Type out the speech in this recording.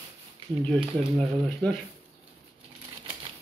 İnceçlerin arkadaşlar.